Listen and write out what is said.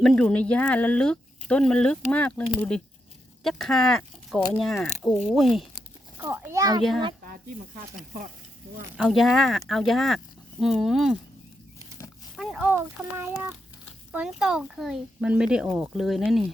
มันอยู่ในหญ้าแล้วลึก ต้นมันลึกมากเลยดูดิ จะคาเกาะหญ้าโอ้ย เกาะยาก เอายาก ตาจิ้มมันคาดตลอดเพราะว่า เอายากเอายาก มันออกทำไมอ่ะฝนตกเคย มันไม่ได้ออกเลยนะนี่